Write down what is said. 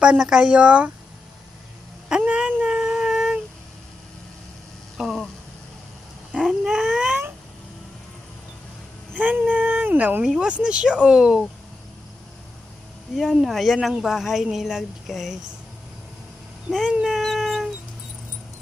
Pa na kayo? Ananang! Oh. Nanang! Nanang! Naumiwas na siya, oh. Yan na. Yan ang bahay nila, guys. Nanang!